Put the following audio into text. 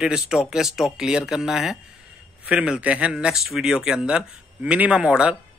Stock है, stock clear करना है। फिर मिलते हैं नेक्स्ट वीडियो के अंदर। Minimum order.